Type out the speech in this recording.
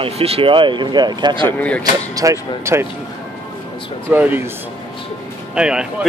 Any fish here, are you? You're gonna go catch it. I'm gonna go catch it. Take Brody's. Anyway.